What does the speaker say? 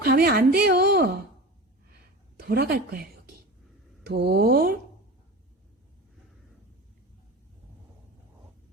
가면 안 돼요. 돌아갈 거예요, 여기. 돌.